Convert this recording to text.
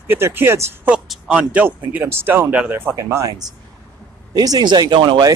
Get their kids hooked on dope and get them stoned out of their fucking minds. These things ain't going away.